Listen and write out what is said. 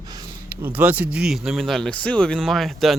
22 номінальних сили він має. Да.